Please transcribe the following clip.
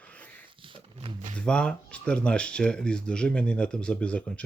2:14, list do Rzymian i na tym sobie zakończymy.